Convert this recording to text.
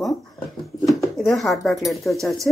இதை ஹாட் பேக்கில் எடுத்து வச்சாச்சு.